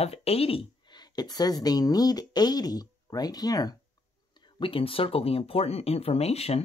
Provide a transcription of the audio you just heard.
80. It says they need 80 right here. We can circle the important information.